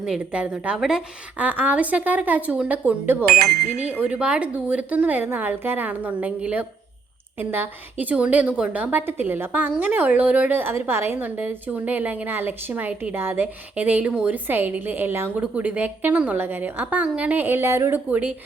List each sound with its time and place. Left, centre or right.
0.3 s a woman's voice: right
0.8 s a woman's voice: centre
1.4 s a woman's voice: right
4.1 s a woman's voice: right
8.1 s a woman's voice: right
10.6 s a woman's voice: right
13.1 s a woman's voice: right; by 14.3 s centre
14.4 s a woman's voice: right
15.4 s a woman's voice: right
17.4 s a woman's voice: right
17.7 s a woman's voice: right
18.1 s a woman's voice: right